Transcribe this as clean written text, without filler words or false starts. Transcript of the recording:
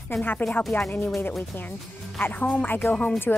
And I'm happy to help you out in any way that we can. At home, I go home to